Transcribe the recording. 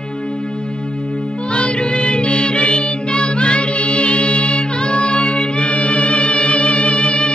அருள் நிறைந்த மரியே வாழ்க.